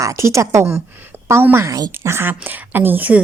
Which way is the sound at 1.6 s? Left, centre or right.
Right.